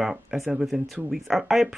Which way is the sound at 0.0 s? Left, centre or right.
Centre.